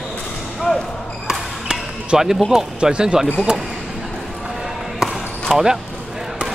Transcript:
转的不够，转身转的不够。好的。